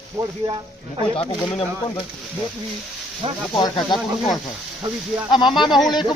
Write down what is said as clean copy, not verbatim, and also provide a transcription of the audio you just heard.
16 થયા. મૂકો ચાકુ ગમે ને મૂકો ને ભાઈ. 22. મૂકો હરખા, ચાકુ મૂકો હરખા. 26 થયા. આ મામા હું લઈ.